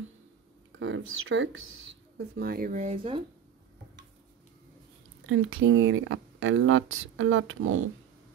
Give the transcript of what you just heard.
Kind of strokes with my eraser and cleaning it up a lot more.